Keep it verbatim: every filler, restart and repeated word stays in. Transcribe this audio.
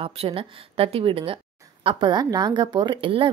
ஆப்ஷனை தட்டி விடுங்க. அப்போ தான் நாங்கள் போடுற எல்லா